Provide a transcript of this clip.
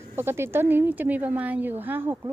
ปกติต้นนี้จะมีประมาณอยู่ 5-6